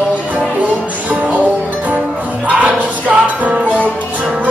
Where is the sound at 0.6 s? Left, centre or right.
Right.